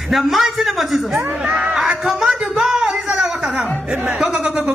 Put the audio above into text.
The mighty name of Jesus. I command you, go inside that water now. Amen. Go, go, go, go, go.